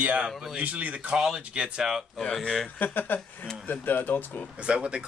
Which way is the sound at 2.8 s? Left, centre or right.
Left.